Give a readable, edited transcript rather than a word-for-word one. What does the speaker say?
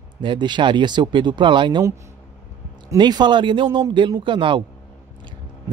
né? Deixaria seu Pedro para lá e não nem falaria nem o nome dele no canal.